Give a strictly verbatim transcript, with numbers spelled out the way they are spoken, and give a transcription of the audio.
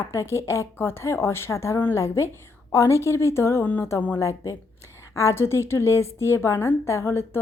আপনাকে এক কথায় অসাধারণ লাগবে, অনেকের ভিতর অন্যতম লাগবে। আর যদি একটু লেস দিয়ে বানান তাহলে তো।